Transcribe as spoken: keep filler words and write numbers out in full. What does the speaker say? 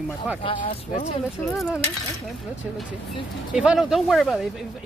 In my pocket. I asked Let's see, let's see, one hundred. No, no, no, let's, let's see, let's see. If I don't, don't worry about it. If, if,